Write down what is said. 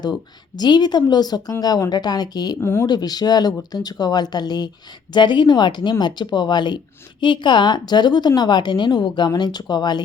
జీవితంలో సుఖంగా ఉండటానికి మూడు విషయాలు గుర్తుంచుకోవాలి తల్లి. జరిగిన వాటిని మర్చిపోవాలి. ఇక జరుగుతున్న వాటిని నువ్వు గమనించుకోవాలి.